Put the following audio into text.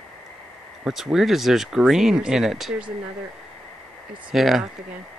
What's weird is there's green in it. There's another. It's off again.